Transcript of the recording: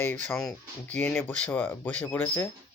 গিয়ে নিয়ে বসে বসে পড়েছে।